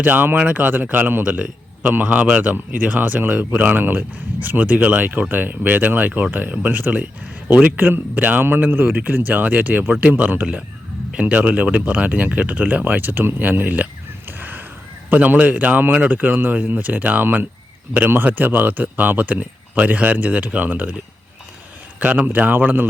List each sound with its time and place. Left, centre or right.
0.0 s speech: right
1.3 s a sound: right
1.9 s speech: right
12.8 s speech: right
14.3 s a sound: right
15.1 s speech: right
22.0 s speech: right